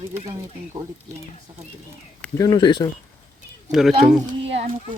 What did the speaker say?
Gagamitin ko ulit yan sa kabila. Diyan o sa isa. Diretso mo. Ang ano ko.